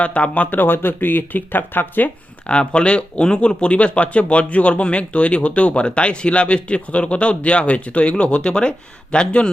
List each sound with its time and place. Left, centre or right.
0.0 s speech: left
2.5 s speech: left